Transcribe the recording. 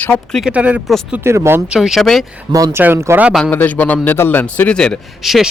সব ক্রিকেটারের প্রস্তুতির মঞ্চ হিসাবে মঞ্চায়ন করা বাংলাদেশ বনাম নেদারল্যান্ড সিরিজের শেষ।